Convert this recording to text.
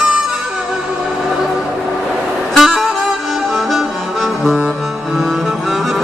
(no speech)